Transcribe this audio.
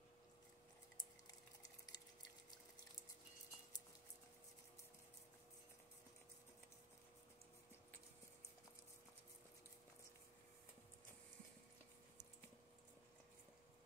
(no speech)